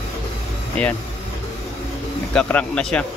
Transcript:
Ayan. Nagka-crank na siya.